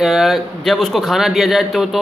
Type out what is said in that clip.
जब उसको खाना दिया जाए तो।